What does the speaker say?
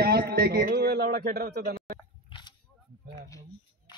लेकिन लवड़ा खेट रहा।